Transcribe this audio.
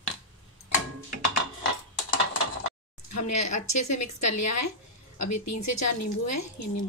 हमने अच्छे से मिक्स कर लिया है। अब ये 3 से 4 नींबू है, ये नींबू।